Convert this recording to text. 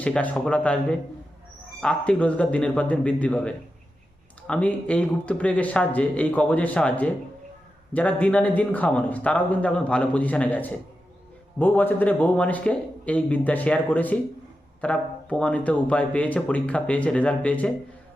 শেখার সফলতা আসবে, আর্থিক রোজগার দিনের পর দিন বৃদ্ধি পাবে। আমি এই গুপ্ত প্রয়োগের সাহায্যে, এই কবচের সাহায্যে যারা দিন আনে দিন খাওয়া মানুষ, তারাও কিন্তু এখন ভালো পজিশনে গেছে। বহু বছর ধরে বহু মানুষকে এই বিদ্যা শেয়ার করেছি, তারা প্রমাণিত উপায় পেয়েছে, পরীক্ষা পেয়েছে, রেজাল্ট পেয়েছে।